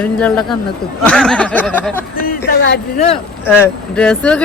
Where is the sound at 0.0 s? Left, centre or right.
Centre.